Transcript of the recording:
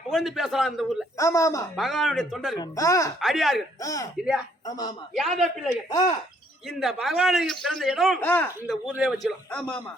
புகழ்ந்து பேசலாம் இந்த ஊர்ல. ஆமா ஆமா. பகவானுடைய தொண்டர்கள், அடியார்கள் இல்லையா? ஆமா ஆமா. யாதவ பிள்ளைகள். இந்த பகவானுக்கு பிறந்த இடம் இந்த ஊர்லயே வச்சுக்கலாம். ஆமா ஆமா.